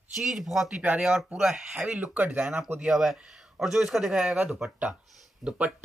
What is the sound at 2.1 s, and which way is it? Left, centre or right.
Speech, right.